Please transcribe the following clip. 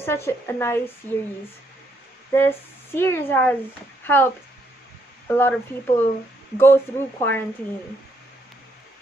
Such a nice series. This series has helped a lot of people go through quarantine.